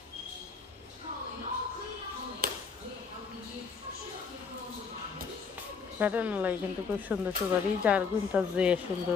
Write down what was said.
গার্ডেনর লাগি কিন্তু খুব সুন্দর সুন্দর, ই জারগুনতা যে সুন্দর।